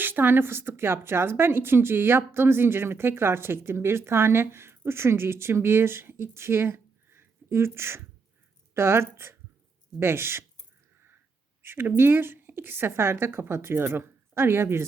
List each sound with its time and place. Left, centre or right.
0.0 s a woman's voice: right
11.6 s a woman's voice: right